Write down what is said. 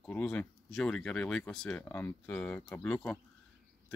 Kukurūzai žiauriai gerai laikosi ant kabliuko.